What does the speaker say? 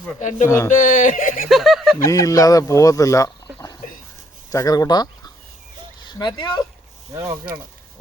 എന്റെ പൊന്നേ. നീ ഇല്ലാതെ പോകത്തില്ല ചക്കരക്കുട്ട. മാത്യു. ഞാൻ ഓക്കെയാണ്.